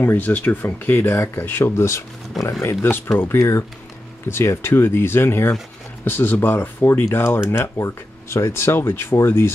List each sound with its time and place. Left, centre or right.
0.0 s speech: left
3.3 s speech: left
7.7 s speech: left